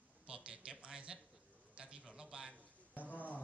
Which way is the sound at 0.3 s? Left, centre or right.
Right.